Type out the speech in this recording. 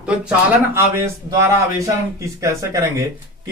तो चालन आवेश द्वारा आवेशन कैसे करेंगे?